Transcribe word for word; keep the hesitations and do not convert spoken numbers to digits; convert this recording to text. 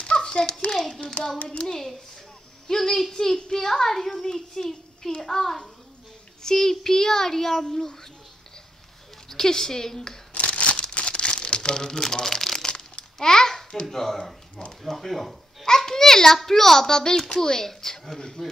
Taf x'qed jgħidu daw in-nies? You need C P R, you need C P R. C P R jagħmlu kissing. Eh? Qed nilgħab logħba bil-kwiet.